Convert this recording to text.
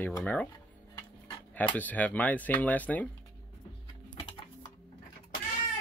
Romero happens to have my same last name.